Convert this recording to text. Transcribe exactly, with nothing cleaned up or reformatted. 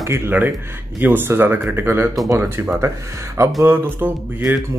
कि लड़े, ये उससे ज़्यादा क्रिटिकल है, तो बहुत अच्छी बात है। अब दोस्तों ये।